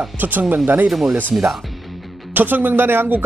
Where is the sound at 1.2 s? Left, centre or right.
Right.